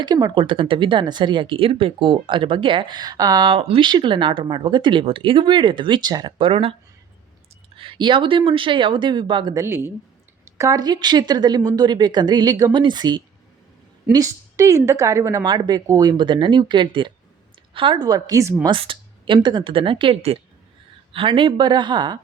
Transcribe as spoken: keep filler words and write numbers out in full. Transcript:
ಮಾಡ್ಕೊಳ್ತಕ್ಕಂಥ ವಿಧಾನ ಸರಿಯಾಗಿ ಇರಬೇಕು. ಅದ್ರ ಬಗ್ಗೆ ವಿಷಯಗಳನ್ನು ಆರ್ಡರ್ ಮಾಡುವಾಗ ತಿಳಿಬೋದು. ಈಗ ವಿಡಿಯೋದ ವಿಚಾರಕ್ಕೆ ಬರೋಣ. ಯಾವುದೇ ಮನುಷ್ಯ ಯಾವುದೇ ವಿಭಾಗದಲ್ಲಿ ಕಾರ್ಯಕ್ಷೇತ್ರದಲ್ಲಿ ಮುಂದುವರಿಬೇಕಂದ್ರೆ ಇಲ್ಲಿ ಗಮನಿಸಿ, ನಿಷ್ಠೆಯಿಂದ ಕಾರ್ಯವನ್ನು ಮಾಡಬೇಕು ಎಂಬುದನ್ನು ನೀವು ಕೇಳ್ತೀರಿ. Hard work is must ಎಂಬತಕ್ಕಂಥದ್ದನ್ನು ಕೇಳ್ತೀರಿ. ಹಣೆ ಬರಹ.